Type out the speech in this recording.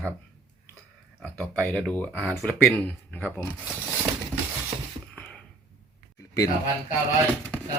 ครับ ต่อไปเราดูอาหารฟิลิปปินส์นะครับผม ฟิลิปปินส์ 9,900